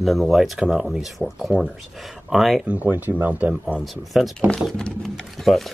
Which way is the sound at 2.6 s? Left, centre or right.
Centre.